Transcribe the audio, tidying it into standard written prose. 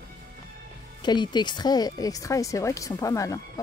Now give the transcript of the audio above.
Qualité extra, extra, et c'est vrai qu'ils sont pas mal.